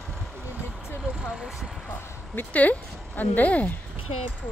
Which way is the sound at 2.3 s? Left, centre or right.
Left.